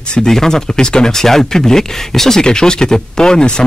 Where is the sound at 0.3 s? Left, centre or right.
Centre.